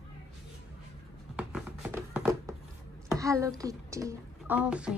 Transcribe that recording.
Hello Kitty oven.